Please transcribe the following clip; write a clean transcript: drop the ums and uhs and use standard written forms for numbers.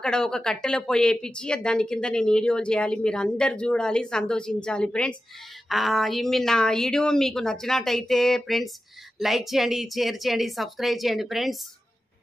అక్కడ ఒక కట్టెల పొయ్యి వేయించి దాని కింద నేను వీడియోలు చేయాలి. మీరు అందరు చూడాలి, సంతోషించాలి ఫ్రెండ్స్. నా వీడియో మీకు నచ్చినట్టయితే ఫ్రెండ్స్ లైక్ చేయండి, షేర్ చేయండి, సబ్స్క్రైబ్ చేయండి ఫ్రెండ్స్.